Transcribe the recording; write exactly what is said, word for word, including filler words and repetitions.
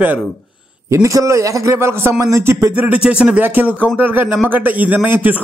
ఎన్నికల్లో ఏకగ్రీవాలకు సంబంధించి పెద్దిరెడ్డి చేసిన వ్యాఖ్యలకు కౌంటర్గా నిమ్మగడ్డ ఈ నిర్ణయం తీసుకున్నారు.